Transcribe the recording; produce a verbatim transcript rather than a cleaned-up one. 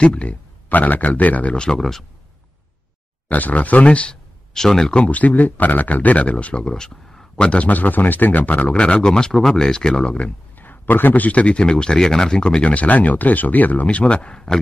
Para la caldera de los logros. Las razones son el combustible para la caldera de los logros. Cuantas más razones tengan para lograr algo, más probable es que lo logren. Por ejemplo, si usted dice: me gustaría ganar cinco millones al año, tres o diez, lo mismo da.